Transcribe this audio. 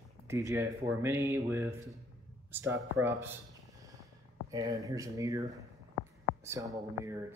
DJI 4 Mini with stock props, and here's a meter, sound level meter.